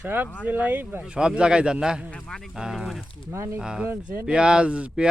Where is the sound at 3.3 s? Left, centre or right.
Right.